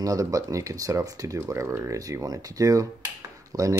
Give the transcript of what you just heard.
Another button you can set up to do whatever it is you want it to do.